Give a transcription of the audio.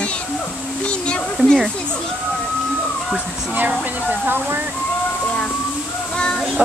He never Come here. finishes homework. Jesus. He never finishes homework? Yeah. No.